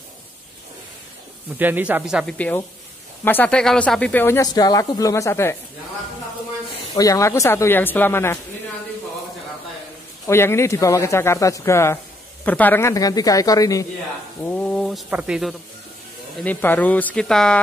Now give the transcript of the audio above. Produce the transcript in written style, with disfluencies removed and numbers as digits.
Kemudian ini sapi-sapi PO. Mas Adek, kalau sapi PO-nya sudah laku belum, Mas Adek? Yang laku satu, Mas. Oh, yang laku satu, yang sebelah mana? Ini nanti bawa ke Jakarta ya. Oh, yang ini dibawa ke Jakarta juga. Berbarengan dengan 3 ekor ini. Iya. Oh, seperti itu. Ini baru sekitar